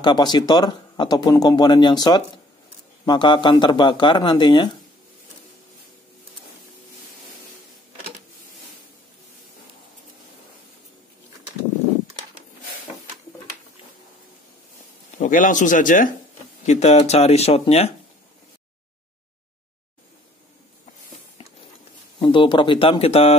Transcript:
Kapasitor ataupun komponen yang short, maka akan terbakar nantinya. Oke, langsung saja kita cari shortnya. Untuk probe hitam kita